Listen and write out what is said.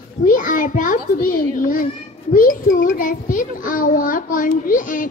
We are proud to be Indian. We should respect our country and